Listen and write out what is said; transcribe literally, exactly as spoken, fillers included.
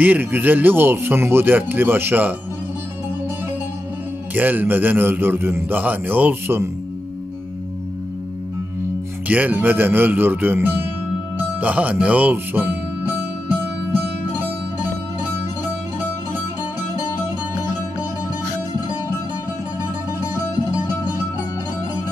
Bir güzellik olsun bu dertli başa. Gelmeden öldürdün, daha ne olsun? Gelmeden öldürdün, daha ne olsun?